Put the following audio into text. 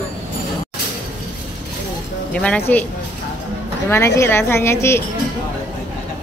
Gimana, Ci? Gimana, Ci, rasanya, Ci?